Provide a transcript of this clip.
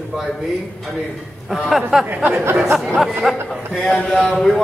By me, I mean, she came, and we want.